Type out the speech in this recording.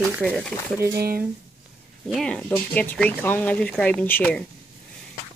Paper that they put it in. Yeah, don't forget to rate, comment, like, subscribe, and share.